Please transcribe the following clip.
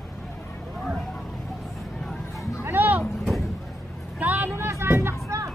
Ano? Sa ano na, sa Hilux na!